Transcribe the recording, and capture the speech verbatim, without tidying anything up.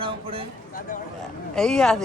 અહીંયા.